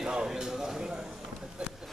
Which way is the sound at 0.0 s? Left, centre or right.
Right.